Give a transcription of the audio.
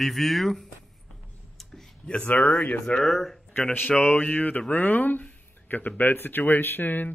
View. Yes sir, yes sir. Gonna show you the room. Got the bed situation.